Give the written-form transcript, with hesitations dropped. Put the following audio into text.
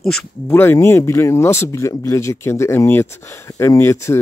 Kuş burayı niye nasıl bilecek kendi emniyet.